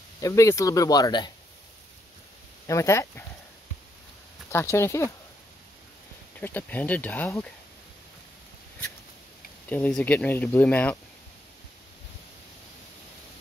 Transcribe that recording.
Everybody gets a little bit of water today. And with that, talk to you in a few. There's the panda dog. Dillies are getting ready to bloom out.